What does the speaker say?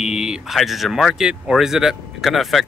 hydrogen market, or is it going to affect